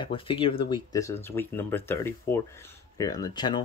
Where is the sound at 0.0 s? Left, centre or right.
Centre.